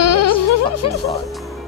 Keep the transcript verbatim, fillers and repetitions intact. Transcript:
Let's fucking run.